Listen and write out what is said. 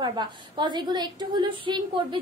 পারবা, কজ এগুলো একটু হলেও শ্রিঙ্ক করবে।